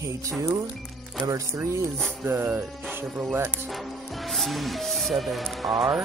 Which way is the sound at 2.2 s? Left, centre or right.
Right.